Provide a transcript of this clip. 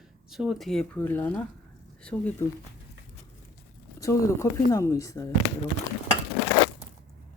저 뒤에 보일라나? 저기도 커피나무 있어요. 이렇게.